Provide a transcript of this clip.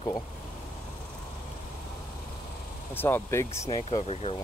Cool. I saw a big snake over here.